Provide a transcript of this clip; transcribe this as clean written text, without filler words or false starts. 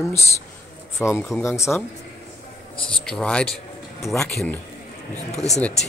From Kumgangsan. This is dried bracken. You can put this in a